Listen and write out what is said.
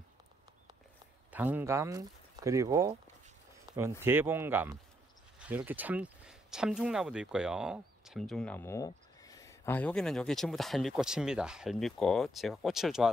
단감, 그리고 이건 대봉감, 이렇게 참죽나무도 있고요. 참죽나무. 아, 여기는 여기 전부 다 할미꽃입니다. 할미꽃. 제가 꽃을 좋아.